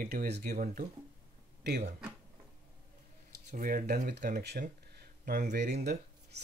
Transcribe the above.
T2 is given to T1. So we are done with connection. Now I'm varying the